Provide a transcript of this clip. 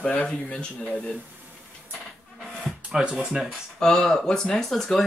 But after you mentioned it, I did. All right, so what's next? What's next? Let's go